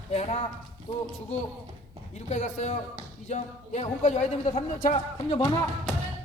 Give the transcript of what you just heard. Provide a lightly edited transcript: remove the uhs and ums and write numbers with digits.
예, 하나, 또 주고 2루까지 갔어요. 2점. 예, 홈까지 와야 됩니다. 3점 차, 3점 하나.